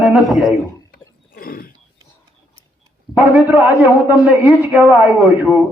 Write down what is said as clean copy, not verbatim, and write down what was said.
નથી આવ્યું. પણ મિત્રો, આજે હું તમને એ જ કહેવા આવ્યો છું.